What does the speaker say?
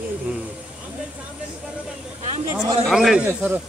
Ambulance.